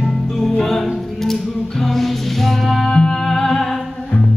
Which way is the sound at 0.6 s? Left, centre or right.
Centre.